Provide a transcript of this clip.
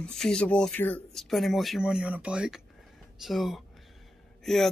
feasible if you're spending most of your money on a bike. So yeah.